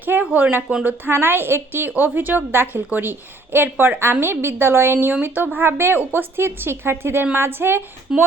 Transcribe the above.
হরিণাকুণ্ডু থানায় একটি অভিযোগ দাখিল করি। এরপর আমি বিদ্যালয়ে নিয়মিতভাবে উপস্থিত শিক্ষার্থীদের মাঝে।